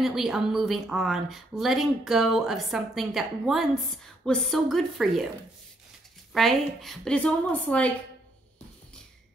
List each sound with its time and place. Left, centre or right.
0.0 s speech: centre
6.3 s speech: centre